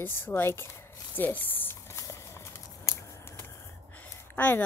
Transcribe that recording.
Like this. I know.